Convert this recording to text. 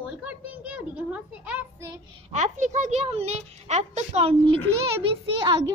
गोल कर देंगे और यहाँ से ऐसे F लिखा गया, हमने F तक काउंट लिख लिया ABC। आगे।